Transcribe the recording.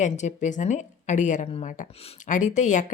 అని చెప్పేసి అని అడిగారనమాట. అడిగితే ఎక్కడ